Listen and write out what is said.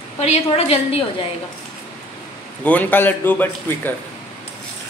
पर ये थोड़ा जल्दी हो जाएगा। गोंद का लड्डू but quicker.